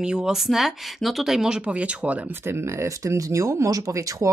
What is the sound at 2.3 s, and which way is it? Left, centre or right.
Speech, right.